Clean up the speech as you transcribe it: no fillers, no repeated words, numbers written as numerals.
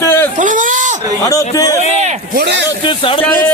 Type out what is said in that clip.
38, 38.